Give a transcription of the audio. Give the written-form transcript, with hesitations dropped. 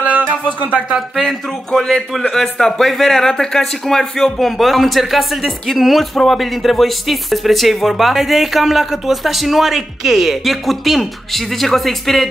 Am fost contactat pentru coletul ăsta. Băi, vere, arată ca și cum ar fi o bombă. Am încercat să-l deschid, mulți probabil dintre voi știți despre ce e vorba. Ideea e că am lacătul ăsta și nu are cheie. E cu timp și zice că o să expire.